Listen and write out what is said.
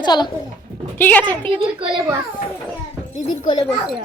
চলো, ঠিক আছে। দিদির কোলে বস, দিদির কোলে বসে।